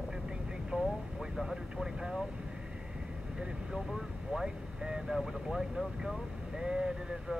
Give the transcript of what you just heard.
15 feet tall, weighs 120 pounds. It is silver, white, and with a black nose cone, and it is